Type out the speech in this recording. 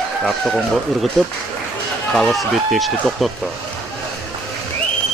Октогонго ыргытып, калыс беттешти токтотту.